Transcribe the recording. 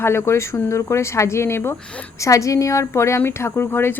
ভালো করে সুন্দর করে সাজিয়ে নেব। সাজিয়ে নেওয়ার পরে আমি ঠাকুর ঘরে।